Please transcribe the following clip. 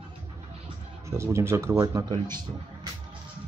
Сейчас будем закрывать на количество.